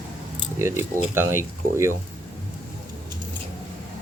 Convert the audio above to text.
Yo di putang igko yo.